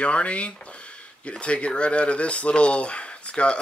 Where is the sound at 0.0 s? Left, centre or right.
Left.